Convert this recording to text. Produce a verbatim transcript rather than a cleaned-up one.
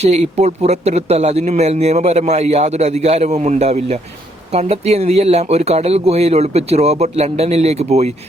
ഇപ്പോൾ പുറത്തെടുത്താൽ അതിനുമേൽ നിയമപരമായി യാതൊരു അധികാരവുമുണ്ടാവില്ല. കണ്ടെത്തിയ നിധിയെല്ലാം ഒരു കടൽ ഗുഹയിൽ ഒളിപ്പിച്ച് റോബർട്ട് ലണ്ടനിലേക്ക് പോയി.